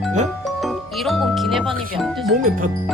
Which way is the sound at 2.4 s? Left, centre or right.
Right.